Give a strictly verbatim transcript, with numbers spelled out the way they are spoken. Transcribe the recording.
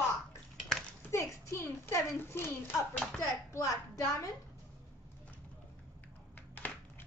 Box sixteen seventeen Upper Deck Black Diamond.